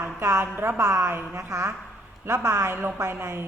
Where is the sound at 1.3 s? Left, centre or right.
Right.